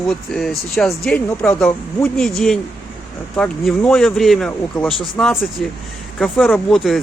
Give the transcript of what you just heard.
Вот сейчас день, но, правда, будний день, так, дневное время, около 16. Кафе работает.